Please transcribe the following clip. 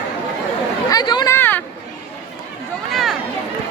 এই Jamuna, Jamuna.